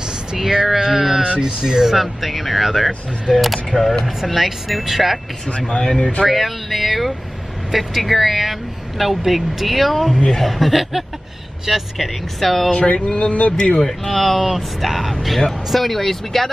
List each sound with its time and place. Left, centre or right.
0.3 s a sound: centre
1.2 s speech: centre
5.7 s speech: left
6.2 s vehicle: centre
7.7 s speech: centre
10.1 s speech: centre
10.4 s speech: centre
12.7 s speech: left
13.7 s speech: centre
14.1 s speech: centre